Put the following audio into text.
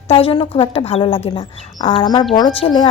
তাই জন্য খুব একটা ভালো লাগে না। আর আমার বড় ছেলে।